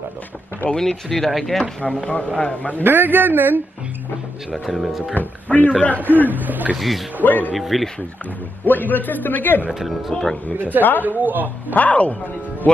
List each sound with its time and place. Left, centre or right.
0.7 s speech: centre
1.9 s a man's voice: left
2.8 s a man's voice: right
4.6 s speech: centre
5.1 s a man's voice: left
5.9 s a man's voice: right
6.7 s speech: centre
7.2 s a man's voice: left
7.5 s speech: centre
8.6 s a man's voice: left
9.7 s speech: centre
11.0 s a man's voice: right
11.7 s a man's voice: left